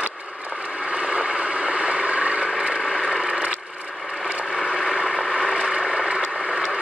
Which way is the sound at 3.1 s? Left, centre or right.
Right.